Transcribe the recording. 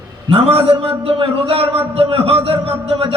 নামাজের মাধ্যমে, রোজার মাধ্যমে, হজের মাধ্যমে।